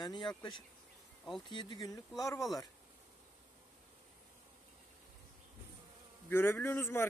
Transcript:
Yani yaklaşık 6-7 günlük larvalar. Görebiliyorsunuz mu?